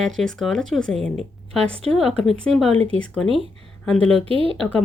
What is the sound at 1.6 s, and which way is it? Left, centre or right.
Speech, right.